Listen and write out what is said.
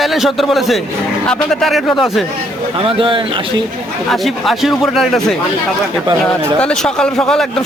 চাইলেন 70 বলেছে। আপনাদের টার্গেট কত আছে? আমার ধরেন 80। 80-র উপরে টার্গেট আছে। তাহলে সকাল সকাল একদম।